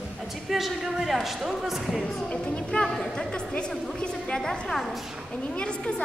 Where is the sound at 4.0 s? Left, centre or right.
Left.